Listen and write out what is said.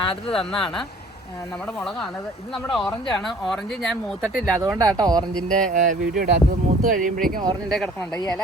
Nadir തന്നാണ്. നമ്മുടെ മുളകാണ് ഇത്. നമ്മുടെ ഓറഞ്ചാണ്. ഓറഞ്ച് ഞാൻ മൂത്തിട്ടില്ല, അതുകൊണ്ടാട്ടോ ഓറഞ്ചിന്റെ വീഡിയോ ഇടാത്തത്. മൂത്ത് കഴിയുമ്പോഴേക്കും ഓറഞ്ചിന്റെ കിടക്കുന്നുണ്ട്. ഈ ഇല.